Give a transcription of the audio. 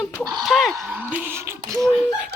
폭탄.